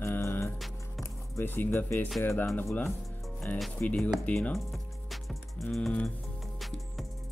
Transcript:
අපේ single face එකට දාන්න පුළුවන්. SPD එකකුත් තියෙනවා.